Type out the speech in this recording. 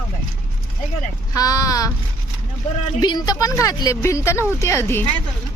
हा, भिंत पण घातले, भिंत नव्हती आधी.